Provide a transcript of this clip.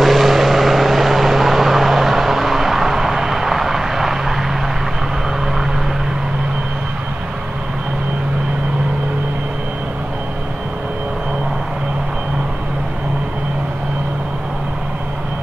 (no speech)